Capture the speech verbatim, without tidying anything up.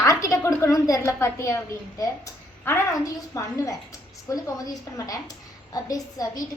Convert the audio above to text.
யார்கிட்ட கொடுக்கணும்னு தெரில பார்த்தியா அப்படின்ட்டு. ஆனால் நான் வந்து யூஸ் பண்ணுவேன். ஸ்கூலுக்கு போகும்போது யூஸ் பண்ண மாட்டேன். அப்படியே ச- வீட்டுக்கு.